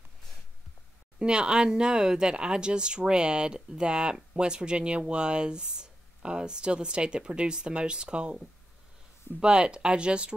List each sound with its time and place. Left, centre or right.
1.2 s speech: right
9.4 s speech: right